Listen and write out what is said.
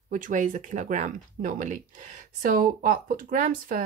which weighs a kilogram normally. So I'll put grams